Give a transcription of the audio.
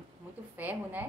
Muito ferro, né?